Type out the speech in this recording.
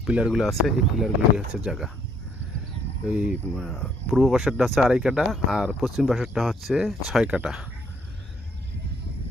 পিলারগুলো আছে, এই পিলারগুলোই হচ্ছে জায়গা। এই পূর্ব পাশেরটা হচ্ছে 2.5 কাঠা আর পশ্চিম পাশেরটা হচ্ছে 6 কাঠা।